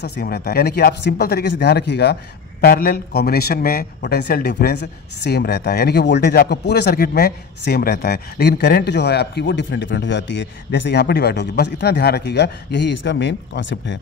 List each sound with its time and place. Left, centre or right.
0.0 s speech: left